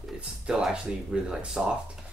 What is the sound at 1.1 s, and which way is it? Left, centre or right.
Speech, centre.